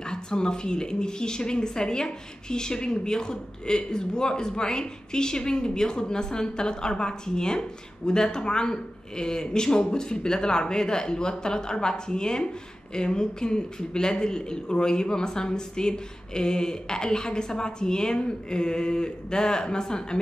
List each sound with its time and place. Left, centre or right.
0.0 s a woman's voice: left